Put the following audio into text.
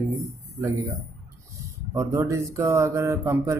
लगेगा। और दो डिस्क को अगर कंपेयर।